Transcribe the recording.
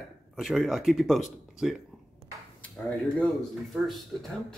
I'll show you. I'll keep you posted. See ya. All right, here goes the first attempt.